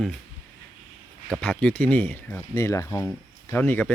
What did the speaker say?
ก็พักอยู่ที่นี่ครับนี่แหละห้องแถวนี้ก็เป็น